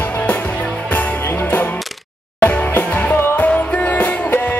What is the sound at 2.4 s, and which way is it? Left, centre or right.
Music, left.